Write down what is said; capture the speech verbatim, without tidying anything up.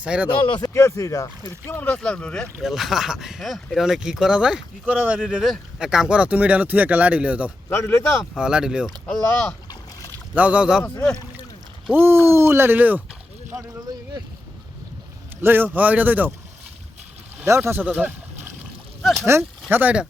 সাইরা দাও। লাল আছে কে এটা? এটা কেমন গাছ লাগলো রে? এলা, হ্যাঁ? এটা অনেক কি করা যায়? কি করা যায় রে রে? এক কাম করো, তুমি এটা তুই একটা লাড়ি লিয়ে যাও। লাড়ি লইতাম? হ্যাঁ, লাড়ি লিও। আল্লাহ। যাও যাও যাও, উ লাড়ি লিও। লাড়ি লই রে। লইও, হ্যাঁ, এটা দই দাও, দাও ঠাসা দাও। হ্যাঁ, খেতা এটা।